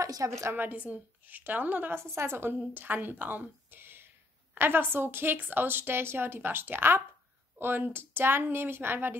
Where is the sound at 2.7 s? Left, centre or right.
Right.